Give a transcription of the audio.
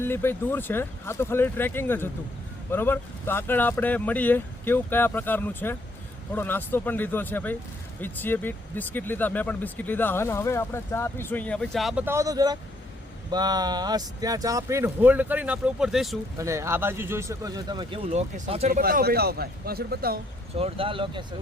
દિલ્હી ભાઈ દૂર છે, આ તો ખાલી ટ્રેકિંગ જ હતું, બરોબર? તો આગળ આપણે મળીએ, કેવું કયા પ્રકારનું છે. થોડો નાસ્તો પણ લીધો છે ભાઈ, વિચીએ બી બિસ્કિટ લીધા, મેં પણ બિસ્કિટ લીધા. અને હવે આપણે ચા પીશું અહીંયા. ભાઈ, ચા બતાવો તો જરાક. બસ, ત્યાં ચા પીને હોલ્ડ કરીને આપણે ઉપર જઈશું. અને આ બાજુ જોઈ શકો છો તમે કેવું લોકેશન. પાછળ બતાવો ભાઈ, પાછળ બતાવો. જોરદાર લોકેશન.